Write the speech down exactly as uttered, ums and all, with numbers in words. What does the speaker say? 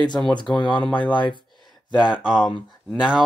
On what's going on in my life that um now.